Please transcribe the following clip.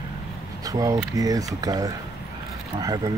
12 years ago, I had a